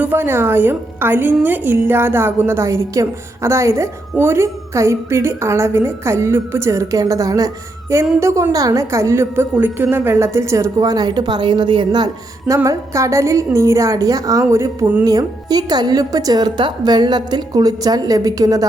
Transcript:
മുഴുവനായും അലിഞ്ഞ് ഇല്ലാതാകുന്നതായിരിക്കും. അതായത് ഒരു കൈപ്പിടി അളവിന് കല്ലുപ്പ് ചേർക്കേണ്ടതാണ്. എന്തുകൊണ്ടാണ് കല്ലുപ്പ് കുളിക്കുന്ന വെള്ളത്തിൽ ചേർക്കുവാനായിട്ട് പറയുന്നത് എന്നാൽ, നമ്മൾ കടലിൽ നീരാടിയ ആ ഒരു പുണ്യം ഈ കല്ലുപ്പ് ചേർത്ത വെള്ളത്തിൽ കുളിച്ചാൽ ലഭിക്കുന്നതാണ്.